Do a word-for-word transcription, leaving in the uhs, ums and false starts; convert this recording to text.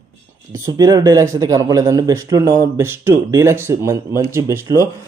Superior deluxe అయితే కనపడలేదండి. బెస్ట్లో best deluxe మంచి బెస్ట్లో.